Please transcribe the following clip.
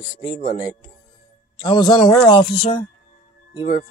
Speed limit. I was unaware, officer. You were.